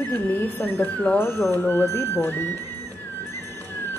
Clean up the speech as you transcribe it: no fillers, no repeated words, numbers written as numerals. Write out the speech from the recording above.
The leaves and the flowers all over the body.